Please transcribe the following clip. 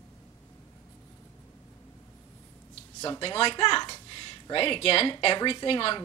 Something like that, right? Again, everything on